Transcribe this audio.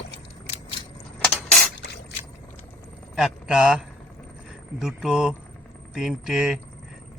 একটা, দুটো, তিনটে।